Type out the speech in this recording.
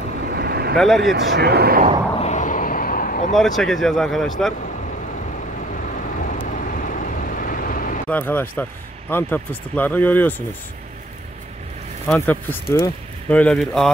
Neler yetişiyor? Onları çekeceğiz arkadaşlar. Arkadaşlar Antep fıstıklarını görüyorsunuz. Antep fıstığı böyle bir ağaç.